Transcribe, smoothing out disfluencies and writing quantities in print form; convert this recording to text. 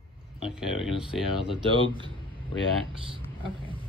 Okay, we're going to see how the dog reacts. Okay.